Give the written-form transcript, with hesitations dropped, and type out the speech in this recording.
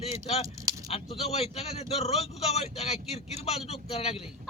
इथं आणि तुझा वैताग आहे, दररोज तुझा वैताग आहे, किरकिर माझं डोकं करायला लागले.